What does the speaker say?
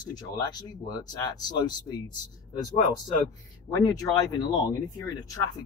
Control actually works at slow speeds as well. So when you're driving along, and if you're in a traffic